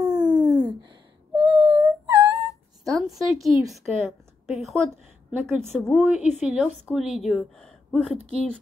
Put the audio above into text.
Станция Киевская. Переход на кольцевую и Филевскую линию. Выход.